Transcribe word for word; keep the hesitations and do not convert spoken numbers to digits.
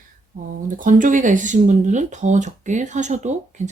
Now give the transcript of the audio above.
어, 근데 건조기가 있으신 분들은 더 적게 사셔도 괜찮아요.